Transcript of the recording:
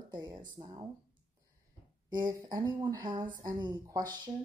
Birthday is now. If anyone has any questions,